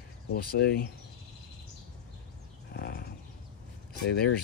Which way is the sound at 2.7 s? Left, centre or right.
Left.